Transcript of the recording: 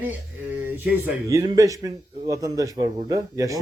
Şey sayıyoruz. 25 bin vatandaş var burada yaşıyor.